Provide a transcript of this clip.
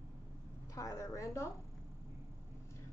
Tyler Randolph.